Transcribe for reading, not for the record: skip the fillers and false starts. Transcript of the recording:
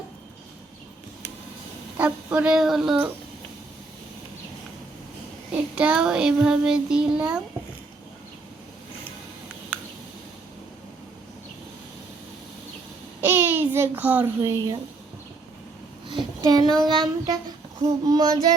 তারপরে হলো এটাও এভাবে দিলাম। এই যে ঘর হয়ে গেল। টেনোগামটা খুব মজা।